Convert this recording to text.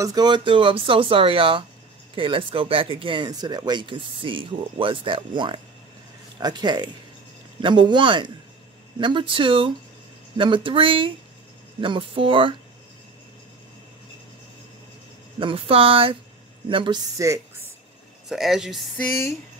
Was going through. I'm so sorry, y'all. Okay, let's go back again so that way you can see who it was that won. Okay, number 1, number 2, number 3, number 4, number 5, number 6. So as you see,